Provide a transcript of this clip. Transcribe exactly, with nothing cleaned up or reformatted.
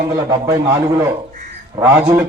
వందల డెబ్బై నాలుగులో రాజుల.